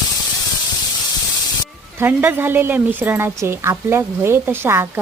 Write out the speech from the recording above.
थंड झालेल्या मिश्रणाचे आपल्या होये तशा.